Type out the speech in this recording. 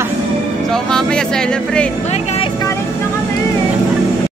So mamaya celebrate. Bye guys! College na kami!